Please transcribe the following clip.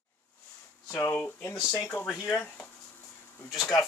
So in the sink over here, we've just got